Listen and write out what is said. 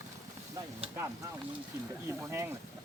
ได้มาก้านห้าวนึงกินก็อิ่มพอแห้งเลย